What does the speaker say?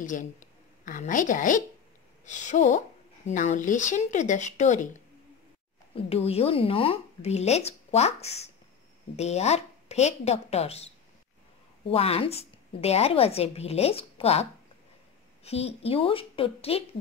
Am I right? So, now listen to the story. Do you know village quacks? They are fake doctors. Once there was a village quack. He used to treat